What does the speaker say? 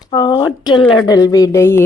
ஆற்றல் அடல் விடை.